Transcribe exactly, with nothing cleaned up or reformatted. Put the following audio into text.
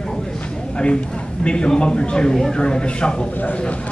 I mean, maybe a month or two during like a shuffle, but that's not.